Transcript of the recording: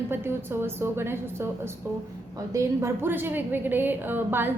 गणपती उत्सव असतो, गणेश उत्सव असतो, then भरपूर असे वेगवेगळे बाल.